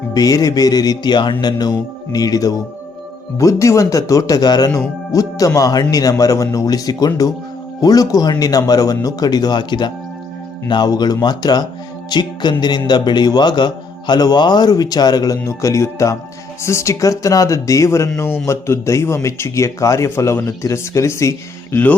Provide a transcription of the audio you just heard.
ಬೇರೆ ಬೇರೆ ರೀತಿಯ ಹಣ್ಣನ್ನು ನೀಡಿದವು. ಬುದ್ಧಿವಂತ ತೋಟಗಾರನು ಉತ್ತಮ ಹಣ್ಣಿನ ಮರವನ್ನು ಉಳಿಸಿಕೊಂಡು ಹುಳುಕು ಹಣ್ಣಿನ ಮರವನ್ನು ಕಡಿದು ಹಾಕಿದ. ನಾವುಗಳು ಮಾತ್ರ ಚಿಕ್ಕಂದಿನಿಂದ ಬೆಳೆಯುವಾಗ ಹಲವಾರು ವಿಚಾರಗಳನ್ನು ಕಲಿಯುತ್ತಾ ಸೃಷ್ಟಿಕರ್ತನಾದ ದೇವರನ್ನು ಮತ್ತು ದೈವ ಮೆಚ್ಚುಗೆಯ ಕಾರ್ಯಫಲವನ್ನು ತಿರಸ್ಕರಿಸಿ.